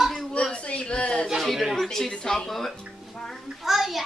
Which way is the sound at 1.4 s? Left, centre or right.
Centre.